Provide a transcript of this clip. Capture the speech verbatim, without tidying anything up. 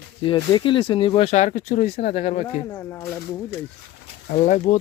জি, দেখিলিস নি বয়স আর কিছু রয়েছে না দেখার বাকি? না না, আল্লাহ বহু যাইছে। আল্লাহ বহুত।